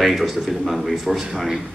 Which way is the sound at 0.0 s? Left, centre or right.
Centre.